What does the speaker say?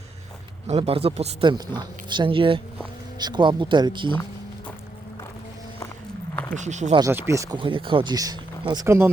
Ale bardzo podstępna. Wszędzie szkła butelki. Musisz uważać, piesku, jak chodzisz. A skąd on